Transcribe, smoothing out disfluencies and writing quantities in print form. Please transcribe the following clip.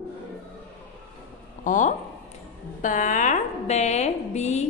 Ó, ba, be, bi.